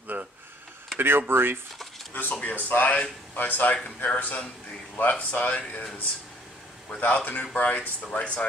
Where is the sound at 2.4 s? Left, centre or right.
Left.